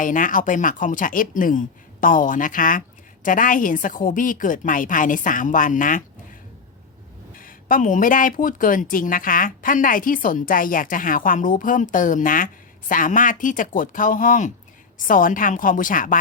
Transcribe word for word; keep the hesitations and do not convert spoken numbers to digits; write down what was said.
นะ เอาไปหมักคอมบูชา เอฟ หนึ่ง ต่อนะคะ จะได้เห็น SCOBY เกิดใหม่ภายใน สาม วันนะ ป้าหมูไม่ได้พูดเกินจริงนะคะ ท่านใดที่สนใจอยากจะหาความรู้เพิ่มเติมนะ สามารถที่จะกดเข้าห้อง สอนทำคอมบูชา